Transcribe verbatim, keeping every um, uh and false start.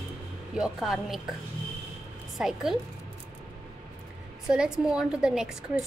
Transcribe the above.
your karmic cycle. So let's move on to the next crystal.